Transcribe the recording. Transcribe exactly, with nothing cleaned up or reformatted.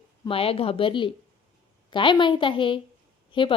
माया घाबरली. काय माहीत आहे? हे.